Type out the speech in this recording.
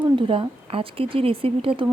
বন্ধুরা, আজকে যে রেসিপিটা তোমার